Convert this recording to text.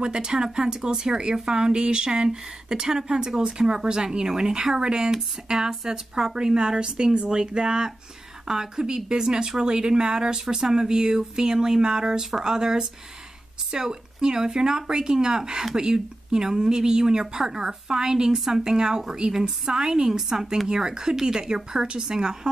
With the Ten of Pentacles here at your foundation, the Ten of Pentacles can represent, you know, an inheritance, assets, property matters, things like that. Could be business-related matters for some of you, family matters for others. So, you know, if you're not breaking up, but you know, maybe you and your partner are finding something out or even signing something here, it could be that you're purchasing a home.